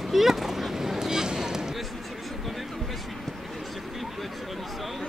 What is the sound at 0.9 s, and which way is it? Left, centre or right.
Boat, right.